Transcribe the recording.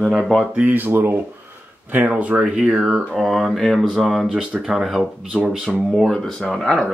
Then I bought these little panels right here on Amazon just to kind of help absorb some more of the sound. I don't